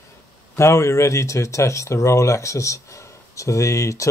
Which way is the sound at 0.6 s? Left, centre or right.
Left.